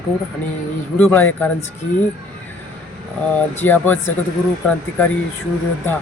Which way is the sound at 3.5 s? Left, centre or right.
Centre.